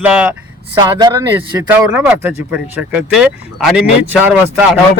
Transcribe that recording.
साधारण हे शेतावरनं भाताची परीक्षा करते आणि मी 4 वाजता आढावा.